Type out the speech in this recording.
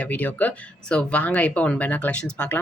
வீடியோக்கு. ஸோ வாங்க, இப்போ one by collections பார்க்கலாம்.